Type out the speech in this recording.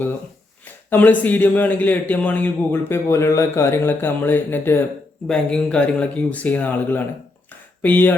നമ്മൾ CDMA ആണെങ്കിൽ ATM ആണെങ്കിൽ ഗൂഗിൾ പേ പോലെയുള്ള കാര്യങ്ങളൊക്കെ നമ്മൾ നെറ്റ് ബാങ്കിങ്ങും കാര്യങ്ങളൊക്കെ യൂസ് ചെയ്യുന്ന ആളുകളാണ്. അപ്പോൾ ഈ